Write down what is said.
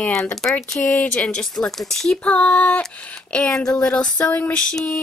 And the bird cage, and just look, the teapot, and the little sewing machine.